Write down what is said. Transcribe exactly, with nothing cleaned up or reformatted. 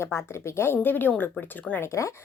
பார்த்துருப்பீங்க. இந்த வீடியோ உங்களுக்கு பிடிச்சிருக்கும்னு நினைக்கிறேன்.